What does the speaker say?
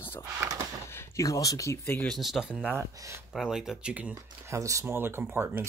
Stuff. You can also keep figures and stuff in that, but I like that you can have the smaller compartments.